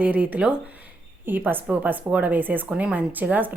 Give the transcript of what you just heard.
ఈ రీతిలో ఈ పసుపు కూడా వేసేసుకుని మంచిగా.